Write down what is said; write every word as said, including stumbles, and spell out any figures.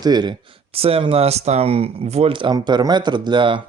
Це в нас там вольт-амперметр для.